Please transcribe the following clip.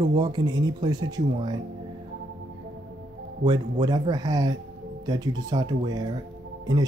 Walk in any place that you want with whatever hat that you decide to wear in a